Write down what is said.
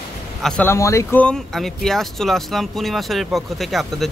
আসসালামু আলাইকুম, আমি পিয়াস চলে আসলাম পূর্ণিমা শাড়ির পক্ষ থেকে আপনাদের।